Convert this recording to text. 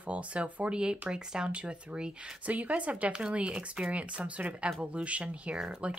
So 48 breaks down to a 3. So you guys have definitely experienced some sort of evolution here. Like